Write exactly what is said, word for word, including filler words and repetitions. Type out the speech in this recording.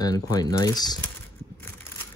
And quite nice.